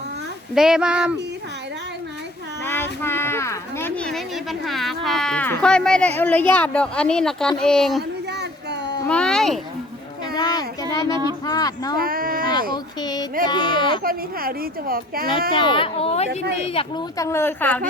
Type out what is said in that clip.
เดมา พี่ถ่ายได้ไหมคะ ได้ค่ะ แม่พีไม่มีปัญหาค่ะ ค่อยไม่ได้อนุญาตดอก อันนี้นะกันเอง อนุญาตก่อน ไม่ จะได้ไม่ผิดพลาดเนาะ ใช่ ค่ะ โอเค แม่พีเอ๋ยค่อยมีข่าวดีจะบอกเจ้า แล้วจ้าโอ้ยยินดีอยากรู้จังเลยข่าวดี